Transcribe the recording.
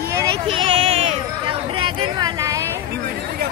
ये देखिए, क्या ड्रैगन वाला है।